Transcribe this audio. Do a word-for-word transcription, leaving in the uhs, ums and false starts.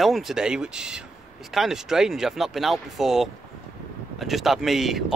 Own today, which is kind of strange. I've not been out before and just had me.